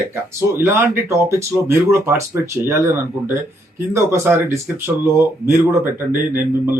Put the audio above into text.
లెక్క. సో ఇలాంటి టాపిక్స్ లో మీరు కూడా పార్టిసిపేట్ చేయాలి అని అనుకుంటే కింద ఒకసారి డిస్క్రిప్షన్ లో మీరు కూడా పెట్టండి, నేను మిమ్మల్ని.